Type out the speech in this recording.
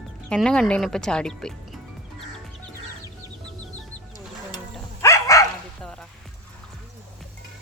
എന്നെ കണ്ടതിനിപ്പോൾ ചാടിപ്പോയി. ആദ്യത്തെ വറ.